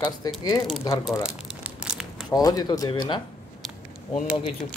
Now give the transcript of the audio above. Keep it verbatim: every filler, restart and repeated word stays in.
কাছ থেকে উদ্ধার করা। সহজে তো দেবে না, অন্য কিছু।